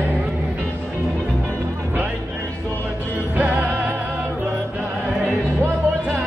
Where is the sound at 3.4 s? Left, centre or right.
Right.